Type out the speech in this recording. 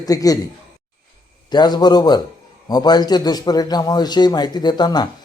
केली. त्याचबरोबर मोबाईलचे दुष्परिणामाविषयी माहिती देताना.